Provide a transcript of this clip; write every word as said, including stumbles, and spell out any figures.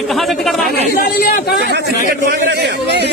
कहाँ से टिकट मांग रहे हैं? कहाँ से टिकट मांग रहे हैं?